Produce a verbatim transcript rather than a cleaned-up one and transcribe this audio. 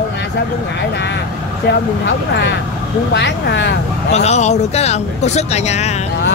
Nè, xe công nghệ nè, xe ôm truyền thống nè, buôn bán nè. Mà khẩu hồ được cái là có sức cả nhà.